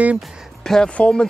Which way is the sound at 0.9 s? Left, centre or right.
Left.